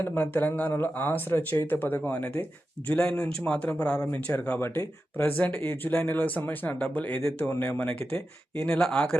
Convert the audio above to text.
మన తెలంగాణలో ఆసరా చేయూత పథకం అనేది జూలై నుంచి మాత్రం ప్రారంభించారు కాబట్టి ప్రజెంట్ ఈ జూలై నెలకు సంబంధించిన డబ్బులు ఏదైతే ఉన్నాయో మనకైతే ఈ నెల ఆఖరి.